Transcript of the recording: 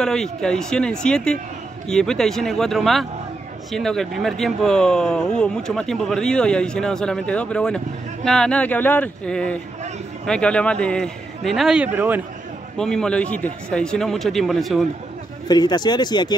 Lo vi, que adicionen 7 y después te adicionen 4 más, siendo que el primer tiempo hubo mucho más tiempo perdido y adicionaron solamente 2, pero bueno, nada que hablar, no hay que hablar mal de nadie, pero bueno, vos mismo lo dijiste, se adicionó mucho tiempo en el segundo. Felicitaciones y aquí.